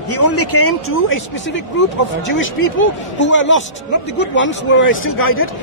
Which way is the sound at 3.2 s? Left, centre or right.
Centre.